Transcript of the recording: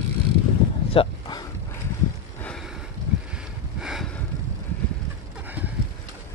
자.